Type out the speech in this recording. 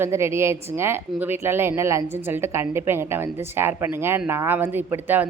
வந்து ரெடி ஆயிடுச்சுங்க. உங்கள் வீட்டிலலாம் என்ன லஞ்சுன்னு சொல்லிட்டு கண்டிப்பாக என்கிட்ட வந்து ஷேர் பண்ணுங்கள். நான் வந்து இப்படி தான்.